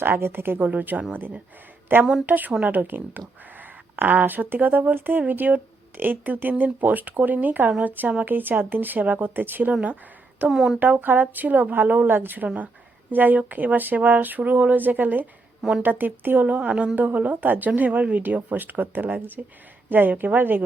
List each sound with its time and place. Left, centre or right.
0.0 s a woman's voice: right
0.7 s speech: right
1.9 s a woman's voice: right
10.5 s speech: centre
10.8 s speech: right
16.5 s a woman's voice: right